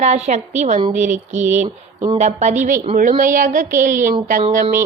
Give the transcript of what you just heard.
பராசக்தி வந்திருக்கிறேன். இந்த பதிவை முழுமையாக கேள் என் தங்கமே.